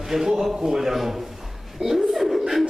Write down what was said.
Якого кольору?